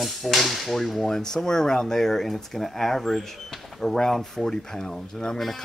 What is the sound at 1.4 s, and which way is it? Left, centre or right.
Speech, centre.